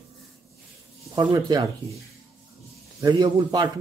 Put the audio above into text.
Format तैयार किए, variable part.